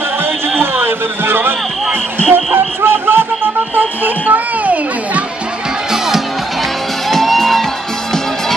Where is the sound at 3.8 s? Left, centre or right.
Right.